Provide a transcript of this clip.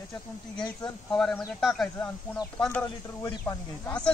त्याच्यातून ती घ्यायचं आणि फवाऱ्यामध्ये टाकायचं आणि पुन्हा 15 लिटर वरी पाणी घ्यायचं. असं.